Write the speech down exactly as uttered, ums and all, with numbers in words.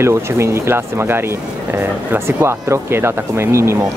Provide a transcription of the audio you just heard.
Veloce, quindi di classe magari eh, classe quattro, che è data come minimo.